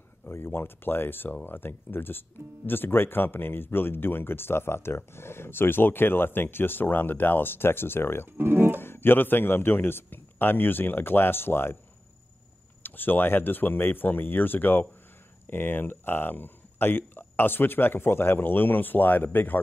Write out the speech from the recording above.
or you want it to play. So I think they're just a great company, and he's really doing good stuff out there. So he's located, I think, just around the Dallas, Texas area. The other thing that I'm doing is I'm using a glass slide. So I had this one made for me years ago, and I'll switch back and forth. I have an aluminum slide, a big hard